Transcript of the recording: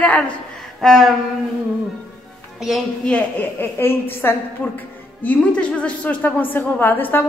E é interessante porque, e muitas vezes as pessoas estavam a ser roubadas, estavam